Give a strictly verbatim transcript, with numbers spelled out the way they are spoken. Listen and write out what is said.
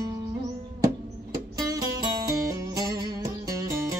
(no speech)